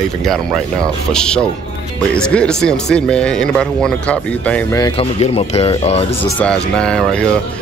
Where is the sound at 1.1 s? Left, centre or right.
Centre; by 6.0 s left.